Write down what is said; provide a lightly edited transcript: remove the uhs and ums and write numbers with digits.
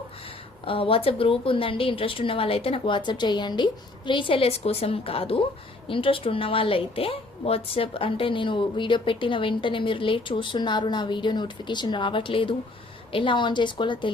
WhatsApp group ఉందండి. Interest ఉన్న వాళ్ళైతే నాకు వాట్సాప్ చేయండి. రీసెలర్స్ కోసం కాదు, ఇంట్రెస్ట్ ఉన్న వాళ్ళైతే వాట్సాప్ అంటే నేను వీడియో పెట్టిన వెంటనే మీరు లేట్ చూస్తున్నారు, నా వీడియో నోటిఫికేషన్ రావట్లేదు, ఎలా ఆన్ చేసుకోవాలో.